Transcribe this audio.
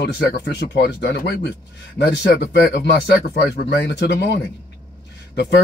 The sacrificial part is done away with. Neither shall the fat of my sacrifice remain until the morning. The